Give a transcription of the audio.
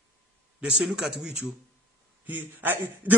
They say, look at witch. Oh. They